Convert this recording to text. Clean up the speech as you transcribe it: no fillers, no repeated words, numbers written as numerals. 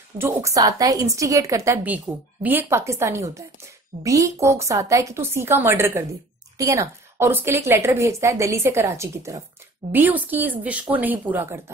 जो उकसाता है, इंस्टिगेट करता है बी को। बी एक पाकिस्तानी होता है, बी को उकसाता है कि तू सी का मर्डर कर दे, ठीक है ना, और उसके लिए एक लेटर भेजता है दिल्ली से कराची की तरफ। बी उसकी इस विश को नहीं पूरा करता।